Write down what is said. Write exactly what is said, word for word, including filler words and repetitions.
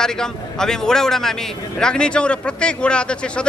कार्यक्रम अब वडा वडामा हामी राख्नेछौँ र प्रत्येक वडा अध्यक्ष सदस्य।